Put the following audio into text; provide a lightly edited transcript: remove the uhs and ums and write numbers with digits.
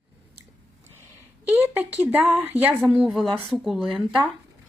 І таки, да, я замовила сукулента.